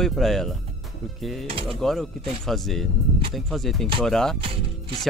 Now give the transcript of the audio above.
Para ela, porque agora o que tem que fazer? Não tem que fazer, tem que orar e se